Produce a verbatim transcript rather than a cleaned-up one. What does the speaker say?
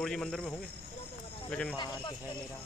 जी मंदिर में होंगे, लेकिन पार्क है मेरा।